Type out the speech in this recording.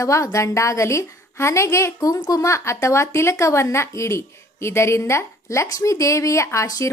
ಅಥವಾ ಗಂಡಾಗಲಿ ಹಣೆಗೆ ಕುಂಕುಮ ಅಥವಾ ತಿಲಕವನ್ನ ಇಡಿ. ಇದರಿಂದ ಲಕ್ಷ್ಮೀ ದೇವಿಯ ಆಶೀರ್ವಾದ.